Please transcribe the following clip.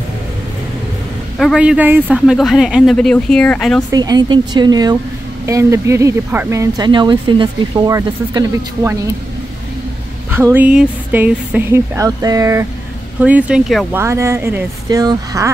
Alright, you guys, I'm gonna go ahead and end the video here. I don't see anything too new in the beauty department. I know we've seen this before. This is gonna be 20. Please stay safe out there. Please drink your water. It is still hot.